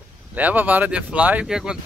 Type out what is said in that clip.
Leva a vara de fly, o que acontece?